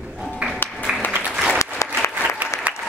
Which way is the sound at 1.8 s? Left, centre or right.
Left.